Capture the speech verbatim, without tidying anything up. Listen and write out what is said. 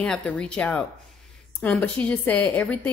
Have to reach out. Um, but she just said everything.